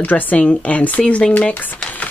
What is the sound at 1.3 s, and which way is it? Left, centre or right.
Speech, left.